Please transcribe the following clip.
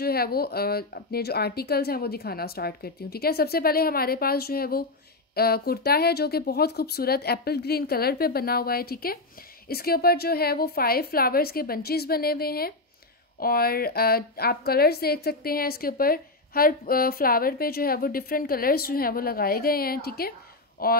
जो है वो अपने जो आर्टिकल्स हैं वो दिखाना स्टार्ट करती हूँ, ठीक है। सबसे पहले हमारे पास जो है वो कुर्ता है जो कि बहुत खूबसूरत Apple green colour पे बना हुआ है, ठीक है। इसके ऊपर जो है वो 5 फ्लावर्स के बंचेस बने हुए हैं और आप कलर्स देख सकते हैं। इसके ऊपर हर फ्लावर पे जो है वो डिफरेंट कलर्स जो हैं वो लगाए गए हैं, ठीक है। और